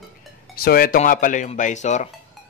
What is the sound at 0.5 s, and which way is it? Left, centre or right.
Speech, left.